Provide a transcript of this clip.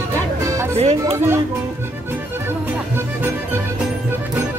Así lo digo.